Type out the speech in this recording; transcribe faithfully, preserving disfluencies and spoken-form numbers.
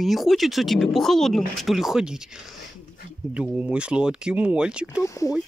Не хочется тебе по холодному, что ли, ходить? Да, мой сладкий мальчик такой.